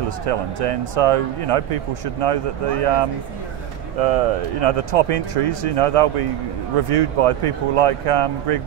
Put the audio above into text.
Talent, and so, you know, people should know that the you know, the top entries, you know, they'll be reviewed by people like Greg.